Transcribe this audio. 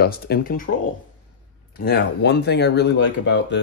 Adjust and control. Now, one thing I really like about